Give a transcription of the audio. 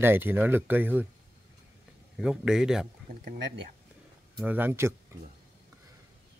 Này thì nó lực cây hơn, gốc đế đẹp, cái nét đẹp, nó dáng trực.